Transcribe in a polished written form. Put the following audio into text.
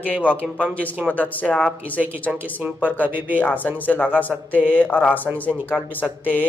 Vacuum pump, जिसकी मदद से आप इसे किचन के सिंक पर कभी भी आसानी से लगा सकते हैं और आसानी से निकाल भी सकते हैं।